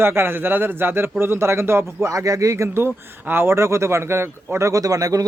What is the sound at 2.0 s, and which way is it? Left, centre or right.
Speech, right.